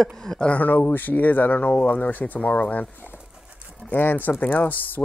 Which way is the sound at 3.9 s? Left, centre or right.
Left.